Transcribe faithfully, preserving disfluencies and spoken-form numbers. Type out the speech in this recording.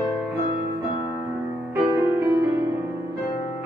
(no speech)